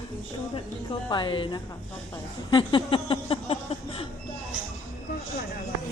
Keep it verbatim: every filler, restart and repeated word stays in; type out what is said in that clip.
ก็ไปนะคะก็ไป ก็อร่อยอร่อย